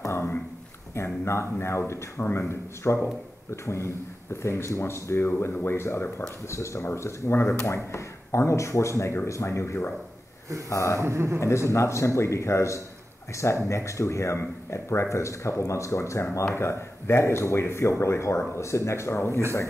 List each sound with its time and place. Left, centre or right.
0.0 s a sound: left
0.9 s speech: left
6.4 s speech: left
10.7 s speech: left
11.0 s a man's voice: right
11.7 s speech: left